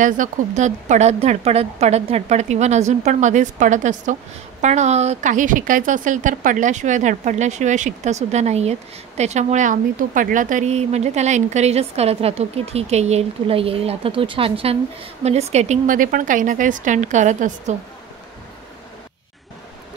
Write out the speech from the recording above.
खूपदा पडत धडपडत पडत धडपडत, इवन अजून पण मध्येच पडत असतो. पण काही शिकायचं असेल तर पडल्याशिवाय धडपडल्याशिवाय शिकतासुद्धा नाही येत. त्याच्यामुळे आम्ही तो पडला तरी म्हणजे त्याला एन्करेजच करत राहतो की ठीक आहे, येईल तुला येईल. आता तो छान छान म्हणजे स्केटिंगमध्ये पण काही ना काही स्टंट करत असतो.